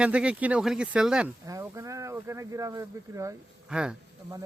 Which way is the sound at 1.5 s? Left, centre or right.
Centre.